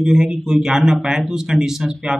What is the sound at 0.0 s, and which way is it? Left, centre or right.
A man's voice, centre.